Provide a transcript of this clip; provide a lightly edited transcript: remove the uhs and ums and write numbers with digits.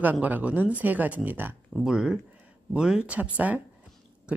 거라고는 세 가지입니다. 물, 찹쌀.